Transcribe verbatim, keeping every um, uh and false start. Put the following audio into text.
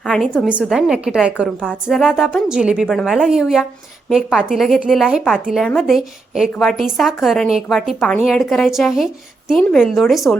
आणि तुम्ही सुद्धा नक्की ट्राय करून पहा. चला, आता आपण जिलेबी बनवायला घेऊया. मी एक पातेलं घेतलेलं आहे. पातेल्यामध्ये एक वाटी साखर आणि एक वाटी पाणी ॲड करायचे आहे. तीन वेलदोडे सोलून.